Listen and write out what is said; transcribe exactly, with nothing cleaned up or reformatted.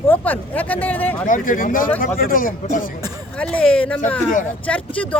Open. ಯಾಕಂತ ಹೇಳಿದ್ರೆ ಅಲ್ಲಿ ನಮ್ಮ ಚರ್ಚ್.